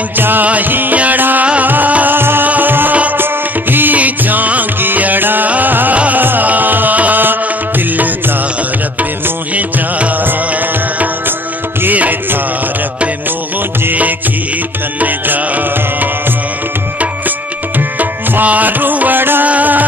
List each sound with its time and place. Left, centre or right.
0.2 s music: right
2.1 s music: right
9.6 s music: right
11.8 s music: right
15.0 s music: right
17.7 s music: right
19.4 s music: right